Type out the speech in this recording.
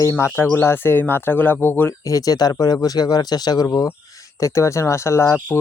এই মাত্রাগুলো আছে, ওই মাত্রাগুলো পুকুর হেঁচে তারপরে পরিষ্কার করার চেষ্টা করব। দেখতে পাচ্ছেন মাশাআল্লাহ।